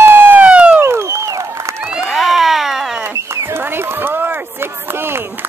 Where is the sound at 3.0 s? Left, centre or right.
Right.